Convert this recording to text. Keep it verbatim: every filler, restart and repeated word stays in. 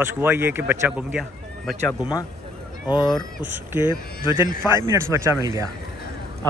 बस हुआ ये कि बच्चा गुम गया, बच्चा गुमा और उसके with in five minutes बच्चा मिल गया।